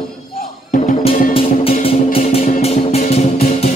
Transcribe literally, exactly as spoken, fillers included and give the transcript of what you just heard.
(no speech)